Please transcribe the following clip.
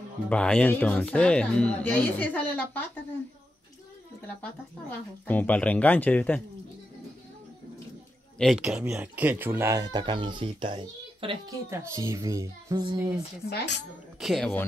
Vaya, entonces. De ahí sí sale la pata, René. Porque la pata está abajo. Como para el reenganche, ¿viste? Ey, que mira, qué chulada esta camisita. Fresquita. Sí, vi. Sí, sí, sí. Qué bonito.